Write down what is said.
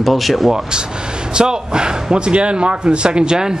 Bullshit walks. So, once again, Mark from the second gen.